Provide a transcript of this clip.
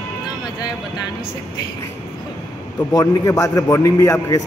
इतना मज़ा है, बता नहीं सकते। तो बॉन्डिंग के बाद बॉन्डिंग भी आपका कैसा?